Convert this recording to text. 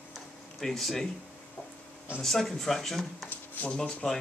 BC, and the second fraction, we'll multiply.